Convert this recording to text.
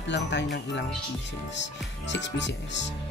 Lang tayo ng ilang pieces. 6 pieces.